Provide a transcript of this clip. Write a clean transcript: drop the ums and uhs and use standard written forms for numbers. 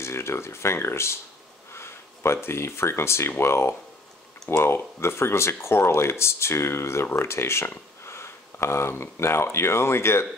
Easy to do with your fingers, but the frequency the frequency correlates to the rotation. Now you only get